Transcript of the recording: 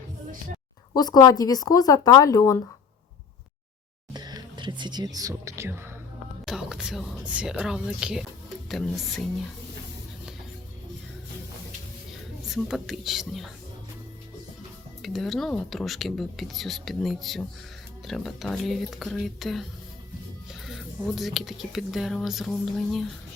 У складі віскоза та льон. 30%. Так, це ці равлики темно-сині. Симпатичні. Підвернула трошки, бо під цю спідницю треба талію відкрити. Гудзики такі під дерево зроблені.